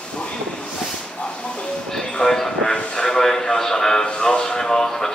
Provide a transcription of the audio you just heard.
新快速敦賀行き発車です。ドア閉めます。ご